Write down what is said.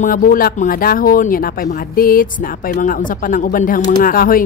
Mga bulak, mga dahon, yan napay mga dates, naapay mga unsa pa nang uban dihang mga kahoy.